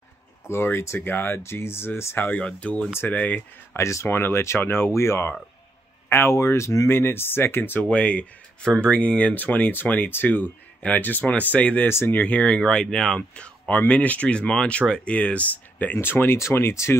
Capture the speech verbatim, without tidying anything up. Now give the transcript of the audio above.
Glory to God, Jesus. How y'all doing today? I just want to let y'all know we are hours, minutes, seconds away from bringing in twenty twenty-two. And I just want to say this in your hearing right now. Our ministry's mantra is that in twenty twenty-two,